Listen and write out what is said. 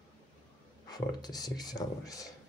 46 hours.